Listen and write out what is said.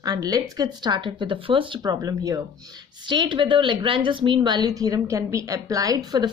And let's get started with the first problem here. State whether Lagrange's mean value theorem can be applied for the